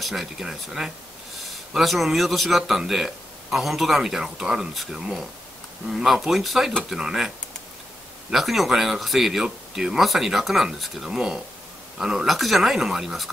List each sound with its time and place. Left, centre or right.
0.0 s speech: centre